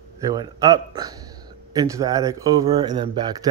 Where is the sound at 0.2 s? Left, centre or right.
Centre.